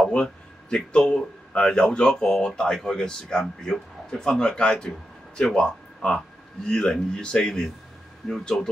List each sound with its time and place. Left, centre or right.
0.0 s a man's voice: centre